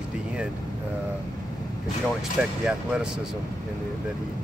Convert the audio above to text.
D end, because you don't expect the athleticism that he